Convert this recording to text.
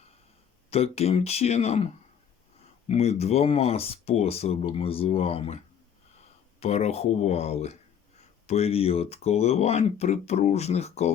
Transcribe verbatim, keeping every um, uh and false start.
Таким чином, ми двома способами з вами порахували період коливань при пружних коливаннях.